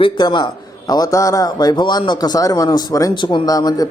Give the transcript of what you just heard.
త్రివిక్రమ అవతార వైభవాన్ని ఒక్కసారి మనం స్మరించుకుందామని.